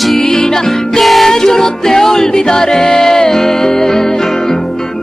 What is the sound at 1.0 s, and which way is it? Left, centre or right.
Music, centre.